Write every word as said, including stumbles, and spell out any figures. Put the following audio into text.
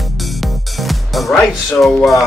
All right, so uh,